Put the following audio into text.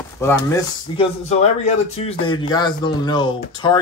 But I miss, because so every other Tuesday, if you guys don't know,